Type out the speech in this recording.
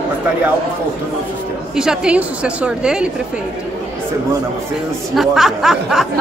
Mas estaria algo faltando no sistema. E já tem o sucessor dele, prefeito? Semana, você é ansiosa.